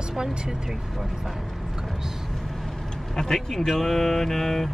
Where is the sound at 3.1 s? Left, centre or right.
Centre.